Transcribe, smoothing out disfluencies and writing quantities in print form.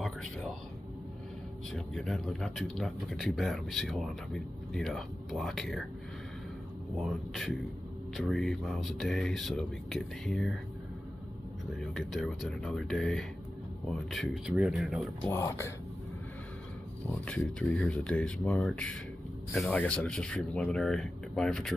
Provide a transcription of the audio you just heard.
Walkersville. See, I'm getting that. Look, not looking too bad. Let me see. Hold on. We need a block here. 1, 2, 3 miles a day. So they'll be getting here, and then you'll get there within another day. 1, 2, 3. I need another block. 1, 2, 3. Here's a day's march. And like I said, it's just preliminary. My infantry.